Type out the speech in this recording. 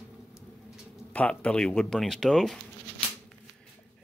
Potbelly wood burning stove.